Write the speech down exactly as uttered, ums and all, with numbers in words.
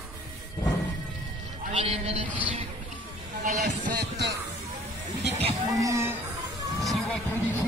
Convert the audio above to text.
Allez, mesdames et messieurs, à la sept, les quatre premiers, se voient qualifiés.